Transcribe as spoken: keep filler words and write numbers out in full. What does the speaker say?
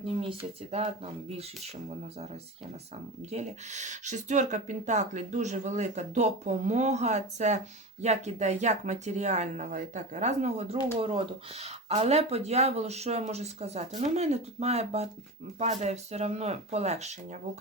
Місяці, да, там більше, ніж воно зараз є на самом деле. Шестерка пентаклей — дуже велика допомога. Це як іде як матеріального, так і разного другого роду. Але по дьяволу, що я можу сказати? Ну, у мене тут має ба- падає все одно полегшення в.